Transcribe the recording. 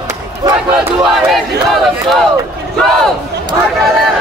Foi quando a rede balançou. Gol! A galera.